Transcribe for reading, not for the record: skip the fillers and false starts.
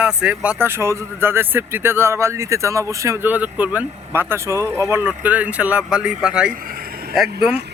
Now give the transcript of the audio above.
আছে বাতা সহ। যদি যাদের সেফটিতে যারা বালি নিতে চান অবশ্যই যোগাযোগ করবেন। বাতা সহ ওভারলোড করে ইনশাল্লাহ বালি পাঠাই একদম।